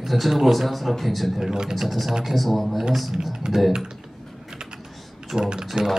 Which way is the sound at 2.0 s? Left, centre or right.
Centre.